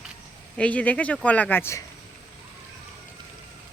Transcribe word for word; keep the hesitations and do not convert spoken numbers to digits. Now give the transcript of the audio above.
এই যে দেখেছো কলা গাছ।